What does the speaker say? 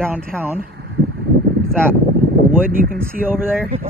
Downtown. It's that wood you can see over there.